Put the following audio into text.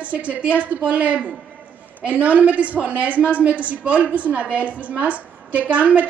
Τους εξαιτίας του πολέμου. Ενώνουμε τις φωνές μας με τους υπόλοιπους συναδέλφους μας και κάνουμε